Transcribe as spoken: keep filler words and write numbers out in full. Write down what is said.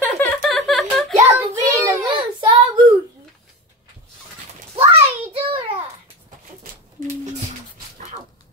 Y'all being a little so rude. Why you do that?